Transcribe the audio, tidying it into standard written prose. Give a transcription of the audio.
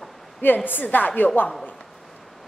越自大越妄为。